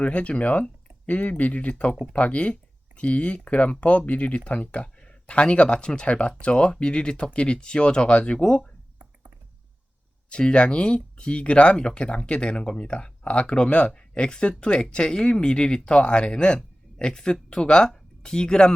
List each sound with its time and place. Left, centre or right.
0.0 s speech: left
10.2 s speech: centre